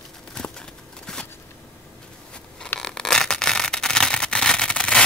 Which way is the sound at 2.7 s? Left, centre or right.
Centre.